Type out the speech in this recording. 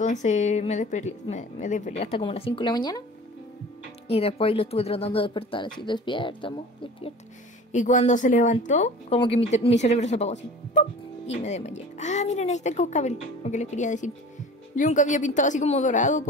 Entonces me desvelé hasta como las 5 de la mañana. Y después lo estuve tratando de despertar, así, despierta, amor, despierta. Y cuando se levantó, como que mi cerebro se apagó así, ¡pop! Y me desmayé. Ah, miren, ahí está el cascabel, lo que les quería decir. Yo nunca había pintado así como dorado.